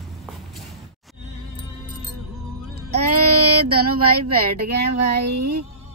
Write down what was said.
ए दोनों भाई बैठ गए हैं भाई।